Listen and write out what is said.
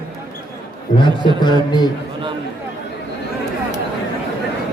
রাখতে পারেননি।